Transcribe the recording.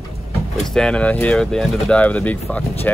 We're standing here at the end of the day with a big fucking check.